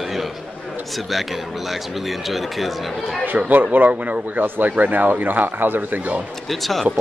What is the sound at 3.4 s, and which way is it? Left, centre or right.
Speech, right.